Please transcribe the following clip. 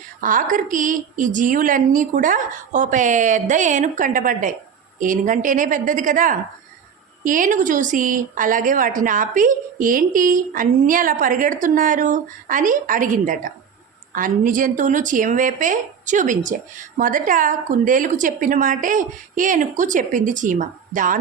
ఆఖరికి ఈ జీవులన్నీ కూడా ఓ పెద్ద ఏనుగు కంటపడ్డాయి. ఏనుగంటేనే పెద్దది కదా. ఏనుగు చూసి అలాగే వాటిని ఆపి, ఏంటి అన్నీ అలా పరిగెడుతున్నారు అని అడిగిందట. అన్ని జంతువులు చీమ వైపే చూపించాయి. మొదట కుందేలుకు చెప్పిన మాటే ఏనుగుకు చెప్పింది చీమ.